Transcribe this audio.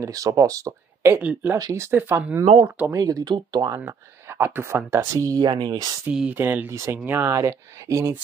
Il suo posto. E la Ciste fa molto meglio di tutto Anna. Ha più fantasia nei vestiti, nel disegnare, inizia.